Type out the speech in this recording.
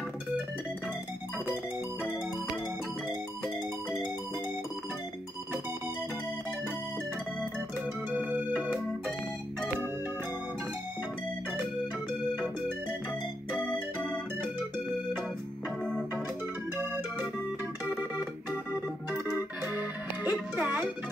It says.